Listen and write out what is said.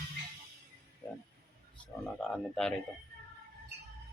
Yan. So nakaano tayo rito.